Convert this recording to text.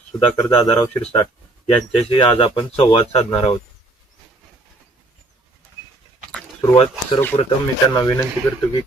सुधाकर दादाराव शिरसाट यांच्याशी आज आपण संवाद साधणार आहोत. सुरुवात सर्वप्रथम मी त्यांना विनंती करतो की.